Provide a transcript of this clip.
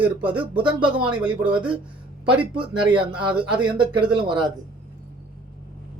இருப்பது, புதன் பகவானை வழிபடுவது, படிப்பு நிறைய, அது எந்த கெடுதலும் வராது.